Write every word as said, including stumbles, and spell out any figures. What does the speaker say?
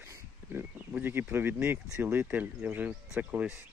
Будь-який провідник, цілитель, я вже це колись.